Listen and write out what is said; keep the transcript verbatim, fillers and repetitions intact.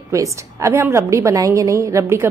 Twist. अभी हम रबड़ी बनाएंगे नहीं, रबड़ी का।